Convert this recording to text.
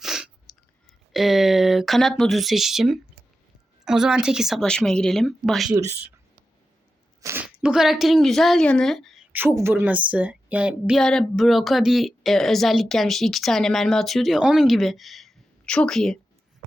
Kanat modu seçtim. O zaman tek hesaplaşmaya girelim. Başlıyoruz. Bu karakterin güzel yanı çok vurması. Yani bir ara Brock'a bir özellik gelmiş. İki tane mermi atıyordu ya, onun gibi. Çok iyi.